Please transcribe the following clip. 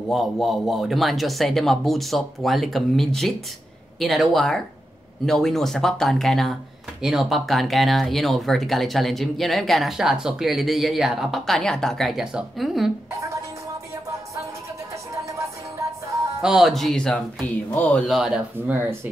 Wow, wow, wow. The man just said them a boots up one little midget in the war. Now we know so Popcaan kinda, you know, Popcaan kinda, you know, vertically challenge him. You know, him kinda short, so clearly, yeah, a Popcaan, yeah, talk right here, so. Oh, jeez, I'm P. Oh, Lord have mercy.